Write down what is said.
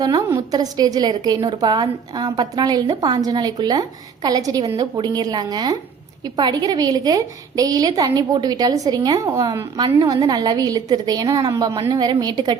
முத்துற ஸ்டேஜில் இருக்குது. இன்னொரு 10 நாளையிலேருந்து 5 நாளைக்குள்ளே கள்ளச்செடி வந்து பிடுங்கிடலாங்க. இப்போ அடிக்கிற வெயிலுக்கு டெய்லி தண்ணி போட்டு விட்டாலும் சரிங்க, மண் வந்து நல்லாவே இழுத்துருது. ஏன்னா நம்ம மண் வேறு மேட்டுக்கட்டு.